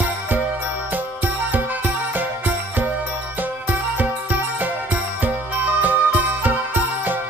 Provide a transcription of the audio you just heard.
(no speech)